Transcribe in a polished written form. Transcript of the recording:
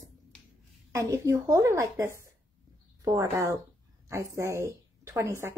And if you hold it like this for about, I say, 20 seconds.